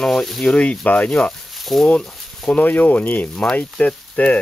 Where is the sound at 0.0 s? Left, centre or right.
Centre.